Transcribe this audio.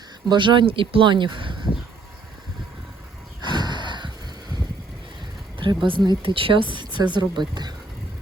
Бажань і планів. Треба знайти час це зробити.